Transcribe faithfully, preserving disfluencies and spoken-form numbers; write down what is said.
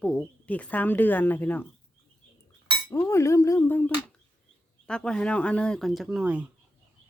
ปลูกพริกสามเดือนนะพี่น้อง โอ้ยลืมลืมเบิ่งเบิ่ง ตักไว้ให้น้องอาเนยก่อนจักหน่อย